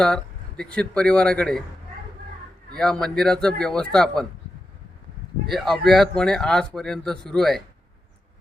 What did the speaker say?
दीक्षित परिवाराकडे या मंदिराचं व्यवस्थापन हे अव्याहतपणे आजपर्यंत सुरू आहे.